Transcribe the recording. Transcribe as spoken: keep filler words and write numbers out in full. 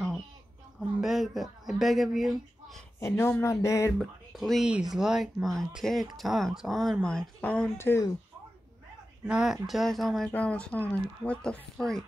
I'm beg, I beg of you. And no, I'm not dead, but please like my TikToks on my phone too. Not just on my grandma's phone. Like, what the freak?